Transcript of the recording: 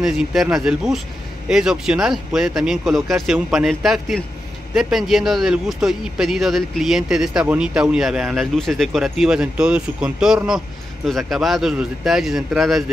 Internas del bus. Es opcional, puede también colocarse un panel táctil dependiendo del gusto y pedido del cliente de esta bonita unidad. Vean las luces decorativas en todo su contorno, los acabados, los detalles, entradas.